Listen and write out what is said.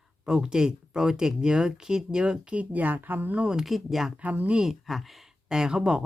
โปรเจกต์เยอะคิดเยอะคิดอยากทำโน่นคิดอยากทำนี่ค่ะ แต่เขาบอก